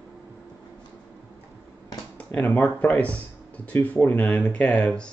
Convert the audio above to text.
And a Mark Price to 249, the Cavs.